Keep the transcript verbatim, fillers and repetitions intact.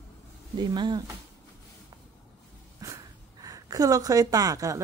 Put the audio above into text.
ดีมาก คือเราเคยตากอะ